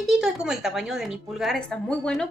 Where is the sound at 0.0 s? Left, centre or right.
Centre.